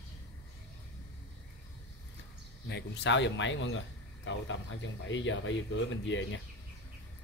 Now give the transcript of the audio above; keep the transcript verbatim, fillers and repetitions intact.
Này cũng sáu giờ mấy mọi người, cậu tầm khoảng chừng bảy giờ, bảy giờ rưỡi mình về nha.